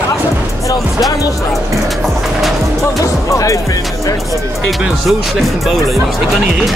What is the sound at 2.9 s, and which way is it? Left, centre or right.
Music, left.